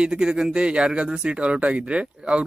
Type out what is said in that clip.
ಇದಕ್ಕಿದ್ದಕ್ಕಂತೆ ಯಾರಿಗಾದ್ರೂ seat allot ಆಗಿದ್ರೆ ಅವರು.